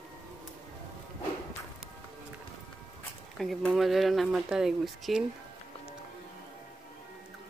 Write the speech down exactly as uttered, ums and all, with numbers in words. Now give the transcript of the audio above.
Aquí podemos ver una mata de güisquil.